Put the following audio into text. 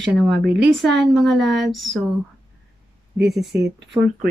Siya na mabilisan, mga loves. So, this is it for Christmas.